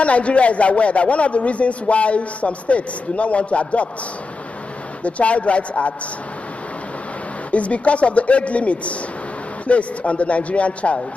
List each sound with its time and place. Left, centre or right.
0.0 s a man's voice: left
5.0 s a man's voice: left
7.5 s a man's voice: left